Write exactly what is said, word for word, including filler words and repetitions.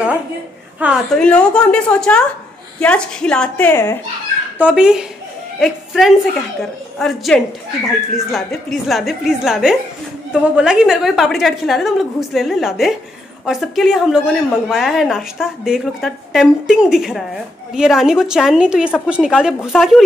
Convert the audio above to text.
हाँ, तो इन लोगों को हमने सोचा कि आज खिलाते हैं। तो अभी एक फ्रेंड से कहकर अर्जेंट कि भाई please La they, please La they, please ला दे। तो वो बोला कि मेरे को भी पापड़ी चाट खिला दे, तो हम लोग घूस ले ले ला दे। और सबके लिए हम लोगों ने मंगवाया है नाश्ता। देख लो कितना टेम्पटिंग दिख रहा है। और ये रानी को चैन नहीं तो ये सब कुछ निकाल दिया। अब घुसा क्यों?